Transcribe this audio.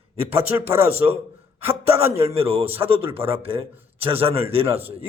이 밭을 팔아서 합당한 열매로 사도들 발 앞에 재산을 내놨어요.